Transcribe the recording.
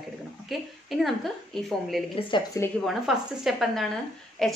എടുക്കണം. ഓക്കെ, ഇനി നമുക്ക് ഈ ഫോമുലയിലേക്ക് സ്റ്റെപ്സിലേക്ക് പോകണം. ഫസ്റ്റ് സ്റ്റെപ്പ് എന്താണ്?